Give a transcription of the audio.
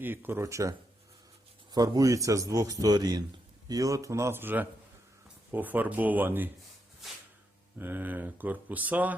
І, коротше, фарбується з двох сторін. І от у нас вже пофарбовані корпуса.